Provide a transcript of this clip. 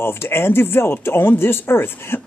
And developed on this earth.